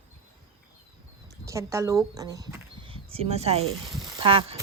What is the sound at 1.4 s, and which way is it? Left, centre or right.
Speech, centre.